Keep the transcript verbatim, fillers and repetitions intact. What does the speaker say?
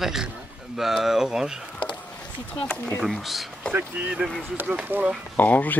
Vert. Bah, orange. Citron, c'est mieux. Pamplemousse. C'est qui lève juste le front là? Orange.